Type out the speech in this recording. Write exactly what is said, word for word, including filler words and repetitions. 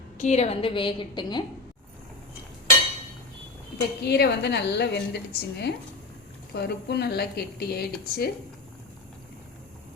கீரை வந்து வேகட்டுங்க. இப்போ கீரை வந்து நல்லா வெந்துடுச்சுங்க. பருப்பும் நல்லா கெட்டி ஆயிடுச்சு.